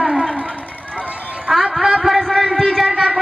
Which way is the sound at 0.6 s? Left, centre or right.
Left.